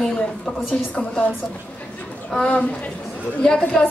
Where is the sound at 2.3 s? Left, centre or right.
Left.